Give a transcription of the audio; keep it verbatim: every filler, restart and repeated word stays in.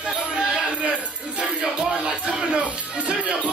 Got in there. You see me your boy like Seminole. You see me your.